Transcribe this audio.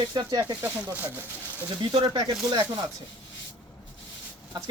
একটার চেয়ে এক একটা সুন্দর থাকবে। এই যে ভিতরের প্যাকেটগুলো এখন আছে। আজকে।